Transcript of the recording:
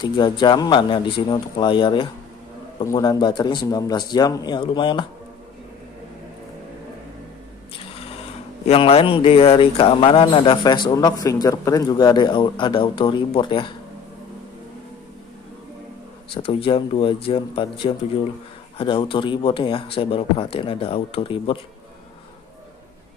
3 jaman ya di sini untuk layar ya. Penggunaan baterai 19 jam ya, lumayan lah. Yang lain dari keamanan ada face unlock, fingerprint, juga ada auto reboot ya. 1 jam, 2 jam, 4 jam, 7, ada auto rebootnya ya. Saya baru perhatiin ada auto reboot.